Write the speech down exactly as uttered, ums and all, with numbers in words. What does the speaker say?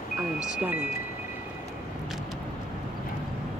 I am scanning.